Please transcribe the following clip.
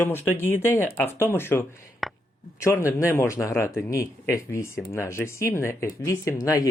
Чому ж тоді ідея? А в тому, що чорним не можна грати ні F8 на G7, ні F8 на.